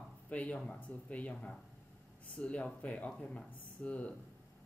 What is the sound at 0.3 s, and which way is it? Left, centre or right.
Speech, centre.